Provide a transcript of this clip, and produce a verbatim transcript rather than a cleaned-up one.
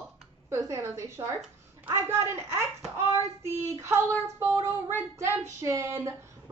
For the San Jose Sharks. I've got an X R C Color Photo Redemption.